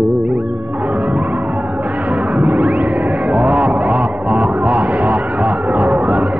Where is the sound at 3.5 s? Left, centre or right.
Right.